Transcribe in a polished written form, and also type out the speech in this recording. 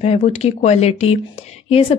है, वुड की क्वालिटी, ये सब।